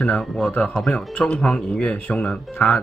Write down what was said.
呢，我的好朋友中皇影业兄呢，他。